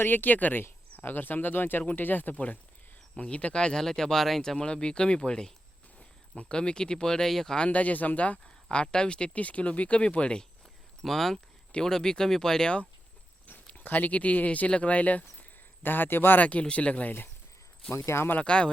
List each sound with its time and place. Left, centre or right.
0.0 s speech: left; by 4.5 s centre
4.5 s speech: centre
7.6 s speech: left
11.0 s speech: centre
13.7 s speech: left
16.4 s speech: left
17.9 s speech: left
18.3 s speech: left